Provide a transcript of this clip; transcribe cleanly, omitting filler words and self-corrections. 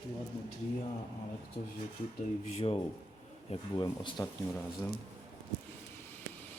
Ładne tria, ale ktoś je tutaj wziął, jak byłem ostatnim razem.